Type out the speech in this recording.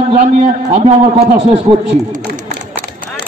জানিয়ে আমি আমার কথা শেষ করছি।